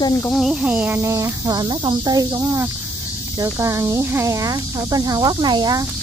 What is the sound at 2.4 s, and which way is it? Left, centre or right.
Speech, right.